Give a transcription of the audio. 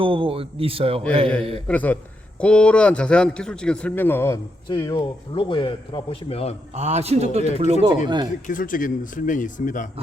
있어요. 예. 그래서 그러한 자세한 기술적인 설명은 저희 요 블로그에 들어보시면 아, 신성토 블로그. 기술적인 설명이 있습니다.